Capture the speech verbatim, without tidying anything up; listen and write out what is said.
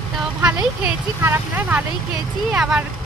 তো ভালোই খেয়েছি, খারাপ নয়, ভালোই খেয়েছি। আবার।